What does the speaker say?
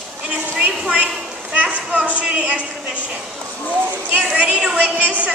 In a three-point basketball shooting exhibition. Get ready to witness some